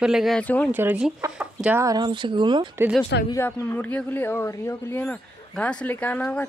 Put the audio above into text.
पर लेके आ चुका हूँ। चलो जी जा आराम से घूमो। तो दोस्तों अभी जो आपने मुर्गियों के लिए और रियो के लिए ना घास लेके आना होगा।